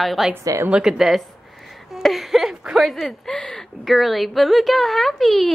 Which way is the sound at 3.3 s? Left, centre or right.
Centre.